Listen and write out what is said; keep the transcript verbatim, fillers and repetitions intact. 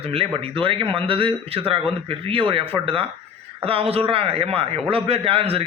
இல்லை. பட் இது வரைக்கும் வந்தது விசித்ராவுக்கு வந்து பெரிய ஒரு எஃபர்ட் தான். அதான் அவங்க சொல்கிறாங்க, ஏம்மா எவ்வளோ பேர் டேலண்ட்ஸ்.